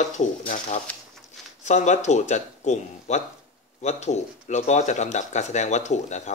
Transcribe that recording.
วัตถุนะครับ ซ่อนวัตถุจัดกลุ่ม วัตถุแล้วก็จัดลำดับการแสดงวัตถุนะครับ